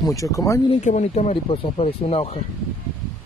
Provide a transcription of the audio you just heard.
Mucho como, ay, miren qué bonita mariposa, parece una hoja.